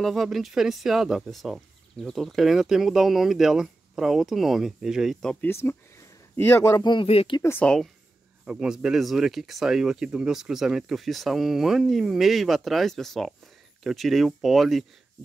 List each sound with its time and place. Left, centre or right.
0.0 s speech: centre
5.5 s speech: left
7.6 s speech: centre
8.5 s a man's voice: centre